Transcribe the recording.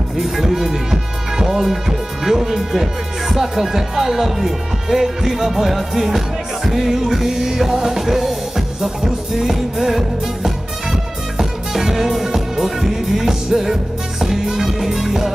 Ich liebe dich, volim te, ljubim te, sakam te, I love you, edina moja ti. Silvija, ne zapusti me, ne odi više, Silvija.